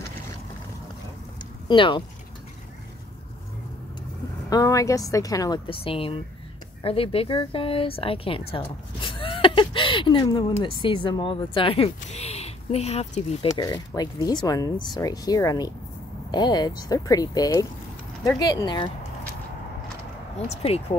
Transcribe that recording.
No. Oh, I guess they kind of look the same. Are they bigger, guys? I can't tell. And I'm the one that sees them all the time. They have to be bigger. Like these ones right here on the edge, they're pretty big. They're getting there. That's pretty cool.